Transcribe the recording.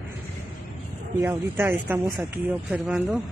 Y ahorita estamos aquí observando.